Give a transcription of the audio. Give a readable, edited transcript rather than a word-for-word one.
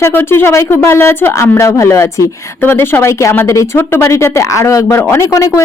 আশা করছি সবাই খুব ভালো আছো, আমরাও ভালো আছি। তোমাদের সবাইকে আমাদের এই ছোট্ট বাড়িটাতে আরো একবার অনেক অনেক।